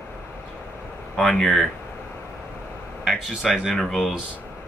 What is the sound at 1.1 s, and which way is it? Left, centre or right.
Speech, centre.